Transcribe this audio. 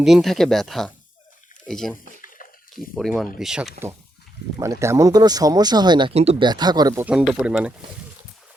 দিন থাকে ব্যথা। এই যে কি পরিমাণ বিষাক্ত, মানে তেমন কোনো সমস্যা হয় না, কিন্তু ব্যথা করে প্রচণ্ড পরিমাণে।